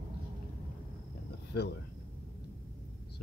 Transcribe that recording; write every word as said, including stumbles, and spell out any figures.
And the filler.